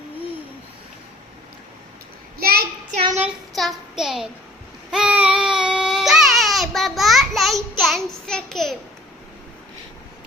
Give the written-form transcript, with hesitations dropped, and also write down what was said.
Like, channel, subscribe. Bye bye, like and subscribe.